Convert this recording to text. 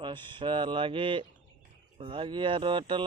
আচ্ছা, লাগি, লাগি আরো একটা।